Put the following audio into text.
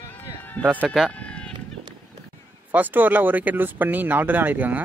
ட்ரஸக்கை. First ஓவரில் ஒரு wicket lose பண்ணி 4 ரன் ஆடிருக்காங்க.